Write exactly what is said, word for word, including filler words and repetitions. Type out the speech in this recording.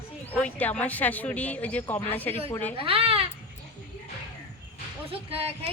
ওইটা আমার শাশুড়ি, ওই যে কমলা শাড়ি পরে। হ্যাঁ, ওষুধ খেয়ে।